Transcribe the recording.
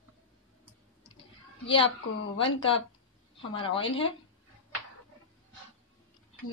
ये आपको 1 कप हमारा ऑयल है।